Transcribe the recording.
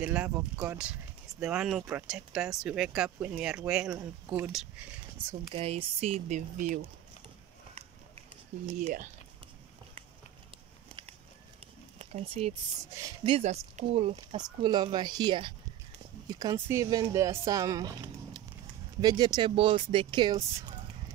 The love of God is the one who protects us. We wake up when we are well and good. So guys, see the view. Yeah. You can see this is a school over here. You can see even there are some vegetables, the kales.